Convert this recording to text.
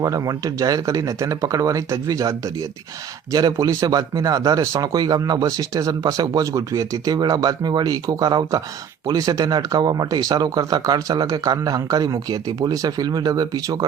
Wanted જાહેર કરીને તેને પકડવાની તજવીજ હાથ ધરી હતી. જ્યારે પોલીસે બાતમીના આધારે સણકોઈ ગામના બસ સ્ટેશન પાસે વોચ ગોઠવી હતી. તે વેળા બાતમીવાળી ઇકો કાર આવતા પોલીસે તેને અટકાવવા માટે ઇશારો કરતા કાર ચાલકે કારને હંકારી મૂકી હતી. પોલીસે ફિલ્મી ઢબે પીછો.